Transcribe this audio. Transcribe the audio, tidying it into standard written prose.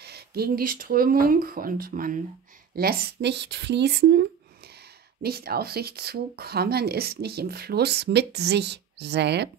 Gegen die Strömung und man lässt nicht fließen, nicht auf sich zukommen, ist nicht im Fluss mit sich selbst.